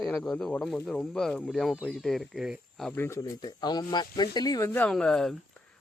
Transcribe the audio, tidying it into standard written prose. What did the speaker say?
எனக்கு வந்து உடம்பு வந்து ரொம்ப முடியாமல் போய்கிட்டே இருக்குது அப்படின்னு சொல்லிட்டு அவங்க மென்டலி வந்து அவங்க.